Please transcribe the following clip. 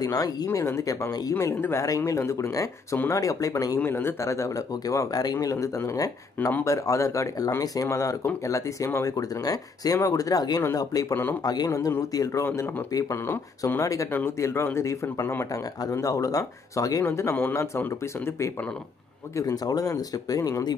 பார்த்தீங்கன்னா இமெயில் வந்து கேட்பாங்க. இமெயில் வந்து வேறு இமெயில் வந்து கொடுங்க. ஸோ முன்னாடி அப்ளை பண்ண இமெயில் வந்து தர தேவையில்ல, ஓகேவா? வேறு இமெயில் வந்து தந்துருங்க. நம்பர், ஆதார் கார்டு எல்லாமே சேமாக தான் இருக்கும். எல்லாத்தையும் சேமாகவே கொடுத்துருங்க. சேமாக கொடுத்துட்டு அகைன் வந்து அப்ளை பண்ணணும். அகைன் வந்து 107 ரூபா வந்து நம்ம பே பண்ணணும். ஸோ முன்னாடி கட்டின 107 ரூபா வந்து ரீஃபண்ட் பண்ண மாட்டாங்க, அது வந்து அவ்வளோதான். ஸோ அகைன் வந்து நம்ம 107 ருபீஸ் வந்து பே பண்ணணும். ஓகே ஃப்ரெண்ட்ஸ், அவ்வளோதான் அந்த ஸ்டெப்பு. நீங்கள் வந்து